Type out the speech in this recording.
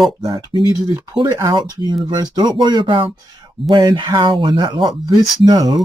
That. We need to just pull it out to the universe. Don't worry about when, how, and that lot. This, no.